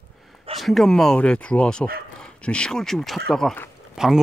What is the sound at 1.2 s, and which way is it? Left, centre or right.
Speech, left.